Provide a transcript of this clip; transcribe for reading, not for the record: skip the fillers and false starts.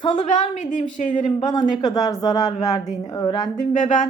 Salıvermediğim şeylerin bana ne kadar zarar verdiğini öğrendim ve ben.